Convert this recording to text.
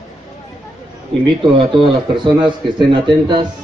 Invito a todas las personas que estén atentas.